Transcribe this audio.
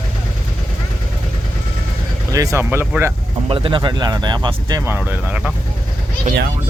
Guys, Ambalappuzha അമ്പലത്തിന്റെ ഫ്രണ്ടിലാണ് കേട്ടോ. ഞാൻ ഫസ്റ്റ് ടൈമാണ് ഇവിടെ വരുന്നത് കേട്ടോ. അപ്പോൾ ഞാൻ കൊണ്ട്.